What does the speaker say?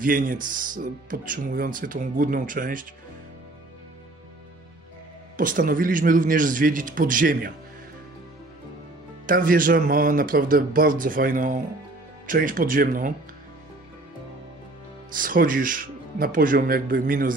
Wieniec podtrzymujący tą górną część. Postanowiliśmy również zwiedzić podziemia. Ta wieża ma naprawdę bardzo fajną część podziemną. Schodzisz na poziom jakby minus